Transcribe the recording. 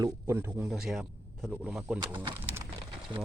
ลุก้นถุงจังซี่ครับทะลุลงมาก้นถุง